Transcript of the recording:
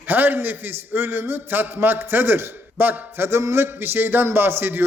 Her nefis ölümü tatmaktadır. Bak, tadımlık bir şeyden bahsediyor.